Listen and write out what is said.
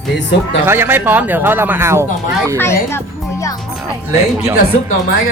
มีซุปหน่อ เขายังไม่พร้อมเดี๋ยวเขาเรามาเอา ซุปหน่อไม้ ไข่กับหมูหยอง เล้งกินกับซุปหน่อไม้